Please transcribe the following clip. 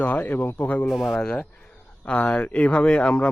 হয় এবং পোকাগুলো মারা যায়। আর এইভাবে আমরা।